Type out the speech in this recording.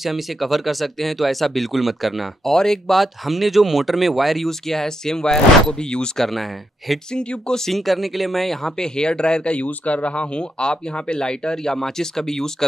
से हम इसे कवर कर सकते हैं, तो ऐसा बिल्कुल मत करना। और एक बात, हमने जो मोटर में वायर यूज़ किया है सेम वायर आपको भी यूज़ करना है। हीटसिंक ट्यूब को सिंक करने के लिए मैं यहाँ पे हेयर ड्रायर का यूज़ कर रहा हूँ। आप यहाँ पे लाइटर या माचिस का भी यूज़ कर